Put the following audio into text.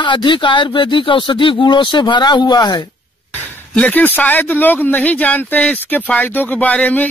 अधिक आयुर्वेदिक औषधि गुणों से भरा हुआ है, लेकिन शायद लोग नहीं जानते हैं इसके फायदों के बारे में।